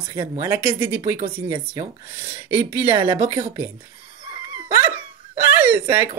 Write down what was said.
Rien de moins, la Caisse des dépôts et consignations, et puis la Banque européenne. C'est incroyable.